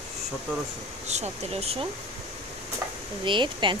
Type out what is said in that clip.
1700। 1700। Red.